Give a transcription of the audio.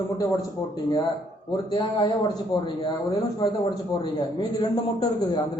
முட்டையை உடச்சி போட்டீங்க, ஒரு தேங்காயை உடச்சி போடுறீங்க, ஒரு எலுமிச்சை பழத்தை உடச்சி போடுறீங்க, மீதி 2 முட்டை இருக்குது. அந்த